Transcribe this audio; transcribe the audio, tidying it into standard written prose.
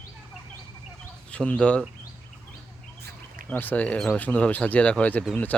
সুন্দর নার্সারি এভাবে সুন্দরভাবে সাজিয়ে রাখা হয়েছে বিভিন্ন।